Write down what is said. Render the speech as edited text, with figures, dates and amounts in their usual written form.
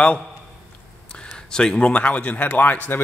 So you can run the halogen headlights and everything.